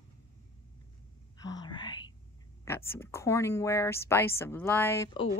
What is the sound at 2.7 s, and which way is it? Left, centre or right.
Speech, centre.